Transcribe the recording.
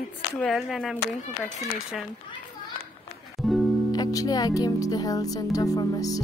It's 12 and I'm going for vaccination. Actually, I came to the health center for my